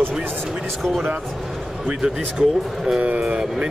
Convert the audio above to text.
We discovered that with the disco many.